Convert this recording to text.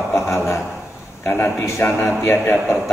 Pahala, karena di sana tiada.